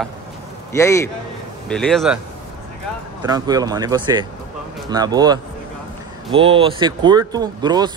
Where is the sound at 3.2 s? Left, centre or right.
Centre.